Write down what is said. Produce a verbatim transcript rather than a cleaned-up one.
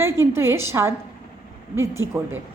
কিন্তু এর স্বাদ বৃদ্ধি করবে।